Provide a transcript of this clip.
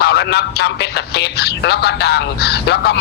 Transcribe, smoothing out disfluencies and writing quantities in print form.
าและนักช้ำเพชรตัดเพชรแล้วก็ดังแล้วก็